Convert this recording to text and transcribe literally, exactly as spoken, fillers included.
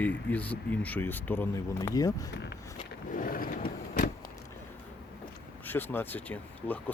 І з іншої сторони вони є. шістнадцять легко.